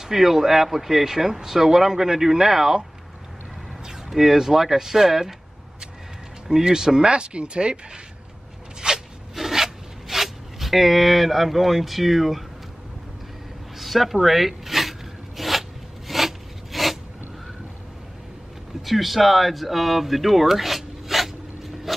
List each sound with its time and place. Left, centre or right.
0.0 s speech: centre
4.1 s speech: centre
6.6 s speech: right
7.1 s speech: right
8.8 s a sound: right
9.3 s rub: centre
13.7 s a sound: centre
14.2 s zipper: centre
16.1 s filing: centre
18.8 s speech: centre